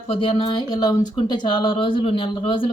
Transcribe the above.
పుదీనా ఇలా ఉంచుకుంటే చాలా రోజులు, నెల రోజులు.